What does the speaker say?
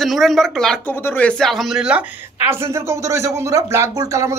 Nuremberg Lark কবুতর রয়েছে আলহামদুলিল্লাহ। আর্সেঞ্জেল কবুতর রয়েছে বন্ধুরা, black gold colour মধ্যে।